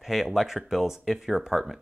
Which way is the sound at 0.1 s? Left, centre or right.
Centre.